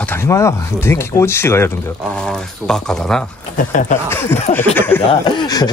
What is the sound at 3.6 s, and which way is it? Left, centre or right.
Speech, left.